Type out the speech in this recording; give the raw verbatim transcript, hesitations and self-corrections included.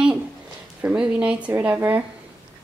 For movie nights or whatever.